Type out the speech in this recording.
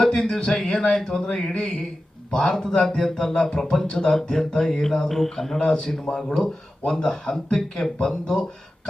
ಇವತ್ತಿನ ದಿವಸ ಏನಾಯಿತು ಅಂದರೆ, ಇಡೀ ಭಾರತದಾದ್ಯಂತ ಅಲ್ಲ, ಪ್ರಪಂಚದಾದ್ಯಂತ ಏನಾದರೂ ಕನ್ನಡ ಸಿನಿಮಾಗಳು ಒಂದು ಹಂತಕ್ಕೆ ಬಂದು.